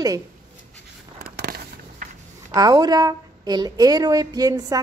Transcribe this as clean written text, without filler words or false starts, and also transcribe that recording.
Ahora el héroe piensa.